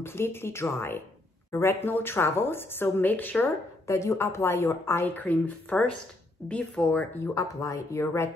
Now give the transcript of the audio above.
Completely dry. Retinol travels, so make sure that you apply your eye cream first before you apply your retinol.